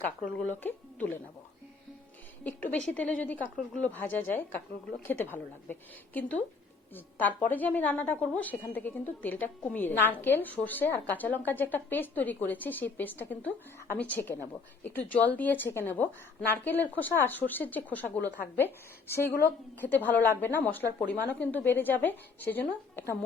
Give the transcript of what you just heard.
কাঁকরোলগুলোকে তুলে নেব। একটু বেশি তেলে যদি কাঁকরোলগুলো ভাজা যায়, কাঁকরোলগুলো খেতে ভালো লাগবে। কিন্তু তারপরে যে আমি রান্নাটা করব সেখান থেকে কিন্তু তেলটা কমিয়ে নারকেল, সর্ষে আর কাঁচা লঙ্কার যে একটা পেস্ট তৈরি করেছি, সেই পেস্টটা কিন্তু আমি ছেঁকে নেব। একটু জল দিয়ে ছেঁকে নেব। নারকেলের খোসা আর সর্ষের যে খোসাগুলো থাকবে সেইগুলো খেতে ভালো লাগবে না, মশলার পরিমাণও কিন্তু বেড়ে যাবে। সেজন্য একটা